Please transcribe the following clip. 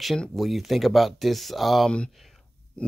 What do you think about this?